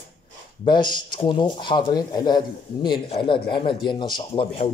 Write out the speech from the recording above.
باش تكونوا حاضرين على هذا المهن، على هذا العمل ديالنا ان شاء الله بحول.